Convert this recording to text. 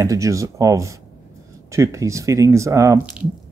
Advantages of two-piece fittings are